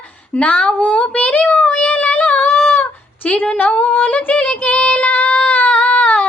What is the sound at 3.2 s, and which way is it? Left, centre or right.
Singing, left.